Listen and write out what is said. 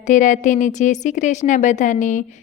રાધે રાધેને જય શ્રી કૃષ્ણ બધાને.